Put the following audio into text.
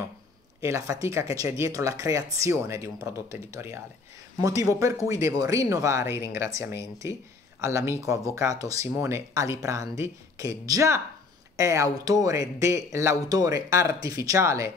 E la fatica che c'è dietro la creazione di un prodotto editoriale. Motivo per cui devo rinnovare i ringraziamenti all'amico avvocato Simone Aliprandi, che già è autore dell'autore artificiale.